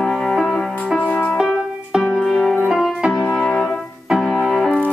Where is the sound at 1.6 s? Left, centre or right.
Centre.